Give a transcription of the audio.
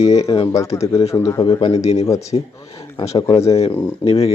বালতিতে করে সুন্দরভাবে পানি দিয়ে নিভাচ্ছি। আশা করা যায় নিভে।